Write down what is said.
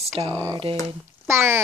Started. Bye.